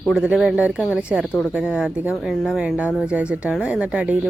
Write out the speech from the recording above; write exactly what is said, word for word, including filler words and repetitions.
കൂടുതൽ വേണ്ടവർക്ക് അങ്ങനെ ചേർത്ത് കൊടുക്കാം. ഞാൻ അധികം എണ്ണ വേണ്ടാന്ന് വിചാരിച്ചിട്ടാണ്. എന്നിട്ട് അടിയിൽ